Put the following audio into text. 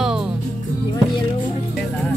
You want yellow?